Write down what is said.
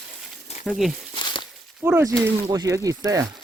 여기 부러진 곳이 여기 있어요.